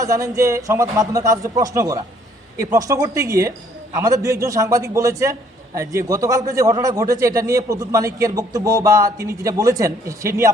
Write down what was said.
জানেন যে সংবাদ মাধ্যমের কাজ হচ্ছে প্রশ্ন করা। এই প্রশ্ন করতে গিয়ে আমাদের দু একজন সাংবাদিক বলেছে যে গতকালকে যে ঘটনা ঘটেছে এটা নিয়ে প্রদ্যুৎ মাণিক্যের বক্তব্য বা তিনি যেটা বলেছেন সে নিয়ে।